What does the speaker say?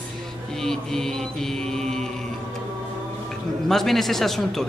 Y más bien es ese asunto.